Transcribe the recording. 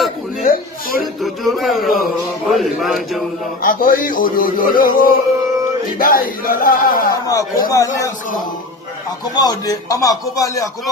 Kù ní torí tòjó mẹ́rọ̀ ó lè máa jẹun lọ. Àkóyí òdòdó lówó ìgbà ìlọ́lá. Ọmọ àkóbá ilé, àkóbá òde, ọmọ àkóbá ilé, àkóbá.